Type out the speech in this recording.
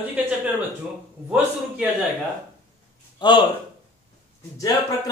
का चैप्टर बच्चों वो शुरू किया जाएगा और जैव।